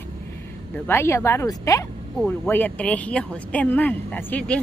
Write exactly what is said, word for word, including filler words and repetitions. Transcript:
Lo va a llevar usted o voy a tres hijos usted manda. Así dijo.